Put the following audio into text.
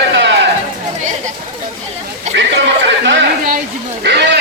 Vikrama.